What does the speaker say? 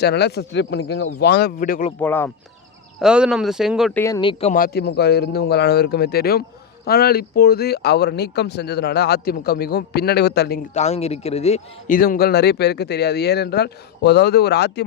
சேனலை சப்ஸ்கிரைப் பண்ணிக்கோங்க. வாங்க வீடியோக்குள்ளே போகலாம். அதாவது நமது செங்கோட்டையன் நீக்கம் அதிமுக இருந்து உங்கள் அனைவருக்குமே தெரியும். ஆனால் இப்பொழுது அவர் நீக்கம் செஞ்சதுனால அதிமுக மிகவும் பின்னடைவு தாங்கி இருக்கிறது. இது உங்கள் நிறைய பேருக்கு தெரியாது. ஏனென்றால் அதாவது ஒரு அதிமுக.